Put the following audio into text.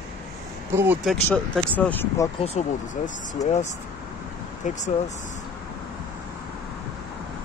Prvo Texas, pa Kosovo. Das heißt zuerst Texas.